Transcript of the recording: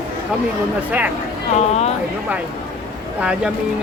เขามีคนมาแทรกก็เลยปล่อยเข้าไป แต่จะมี